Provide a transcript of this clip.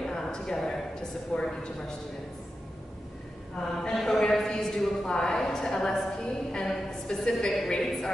Together to support each of our students. And program fees do apply to LSP, and specific rates are